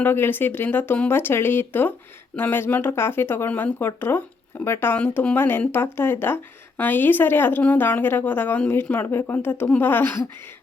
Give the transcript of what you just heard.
ಹೋಗಿ ಇಳಿಸಿದ್ರಿಂದ ತುಂಬ ಚಳಿ ಇತ್ತು. ನಮ್ಮ ಯಜಮಾನ್ರು ಕಾಫಿ ತೊಗೊಂಡು ಬಂದು ಕೊಟ್ಟರು. ಬಟ್ ಅವನು ತುಂಬ ನೆನಪಾಗ್ತಾ ಇದ್ದ. ಈ ಸರಿ ಆದ್ರೂ ದಾವಣಗೆರೆಗೆ ಹೋದಾಗ ಅವ್ನು ಮೀಟ್ ಮಾಡಬೇಕು ಅಂತ ತುಂಬ.